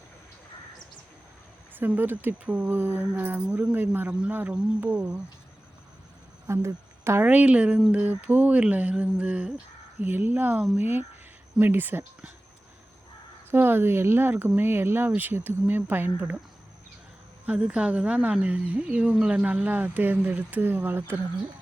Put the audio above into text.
செம்பருத்தி பூ, இந்த முருங்கை மரம்லாம் ரொம்ப அந்த தழையிலிருந்து பூவிலிருந்து எல்லாமே மெடிசன். ஸோ அது எல்லாருக்குமே எல்லா விஷயத்துக்குமே பயன்படும். அதுக்காக தான் நான் இவங்கள நல்லா தேர்ந்தெடுத்து வளர்த்துறது.